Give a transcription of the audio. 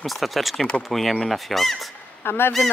Stateczkiem popłyniemy na fiord. A mewy.